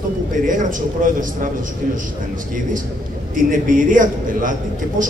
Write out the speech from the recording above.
Αυτό που περιέγραψε ο πρόεδρος της τράπεζας, ο κ. Δανισκίδης, την εμπειρία του πελάτη και πόσο